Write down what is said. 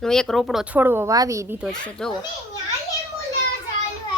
એક રોપડો છોડવો વાવી દીધો છે, જુઓ.